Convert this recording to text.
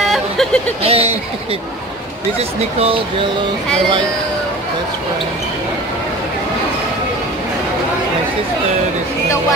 Hey, this is Nicole Jello, my wife, best friend. My sister. This is The